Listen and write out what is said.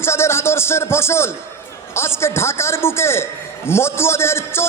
চাঁদের আদর্শের ফসল আজকে ঢাকার বুকে মতুয়াদের।